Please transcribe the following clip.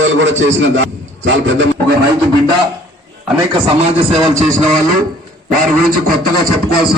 కూడా చేసిన చాలా పెద్ద ఒక రైతు బిడ్డ, అనేక సమాజ సేవలు చేసిన వాళ్ళు. వారి గురించి కొత్తగా చెప్పుకోవాల్సిన.